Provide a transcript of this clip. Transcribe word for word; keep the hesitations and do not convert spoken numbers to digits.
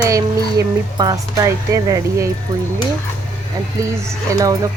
Yummy yummy pasta అయితే ready అయిపోయింది. And please ఎలా ఉందో.